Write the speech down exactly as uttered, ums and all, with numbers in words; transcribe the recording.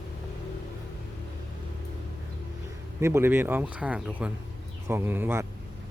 นี่บริเวณอ้อมข้างทุกคนของวัด.